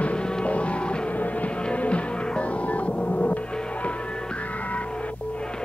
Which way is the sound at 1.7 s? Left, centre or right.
Left.